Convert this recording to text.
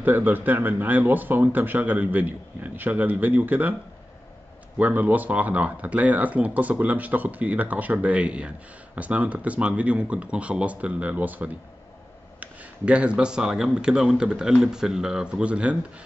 تقدر تعمل معايا الوصفة وانت مشغل الفيديو، يعني شغل الفيديو كده واعمل الوصفة واحدة واحدة، هتلاقي أصلا القصة كلها مش هتاخد في إيدك 10 دقايق، يعني أثناء ما انت بتسمع الفيديو ممكن تكون خلصت الوصفة دي. جهز بس على جنب كده وانت بتقلب في جوز الهند.